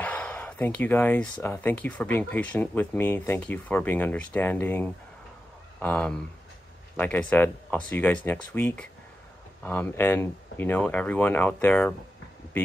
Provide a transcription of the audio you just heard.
Thank you guys. Thank you for being patient with me. Thank you for being understanding. Like I said, I'll see you guys next week. And you know, everyone out there, be